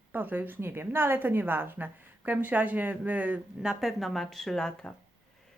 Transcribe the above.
Boże, już nie wiem, no ale to nieważne. W każdym razie na pewno ma 3 lata.